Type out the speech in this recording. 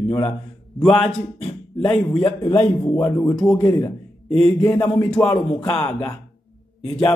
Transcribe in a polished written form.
Nyola lwaki live wano wetwogerera egenda mu 60,000.